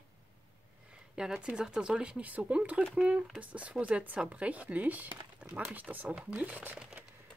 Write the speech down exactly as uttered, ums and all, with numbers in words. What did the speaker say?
Ja, da hat sie gesagt, da soll ich nicht so rumdrücken. Das ist wohl sehr zerbrechlich. Da mache ich das auch nicht.